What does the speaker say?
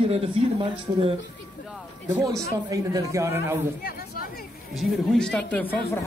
De vierde manche voor de boys van 31 jaar en ouder. We zien weer de goede start van Verhagen.